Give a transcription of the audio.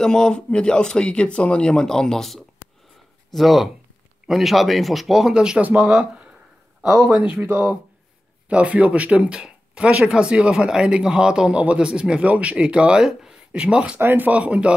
Immer mir die Aufträge gibt, sondern jemand anders. So, und ich habe ihm versprochen, dass ich das mache, auch wenn ich wieder dafür bestimmt Dresche kassiere von einigen Hatern, aber das ist mir wirklich egal. Ich mache es einfach und da